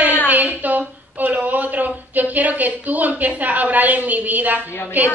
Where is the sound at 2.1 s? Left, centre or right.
Right.